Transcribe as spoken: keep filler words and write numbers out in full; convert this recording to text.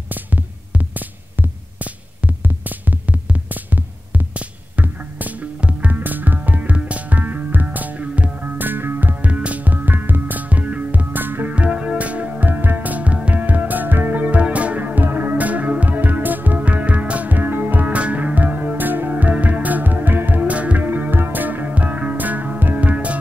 (no speech)